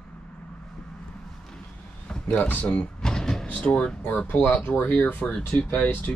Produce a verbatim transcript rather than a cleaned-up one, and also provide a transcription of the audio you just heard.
Got some storage or a pull-out drawer here for your toothpaste,